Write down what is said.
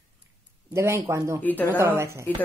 De vez en cuando, no todas las veces.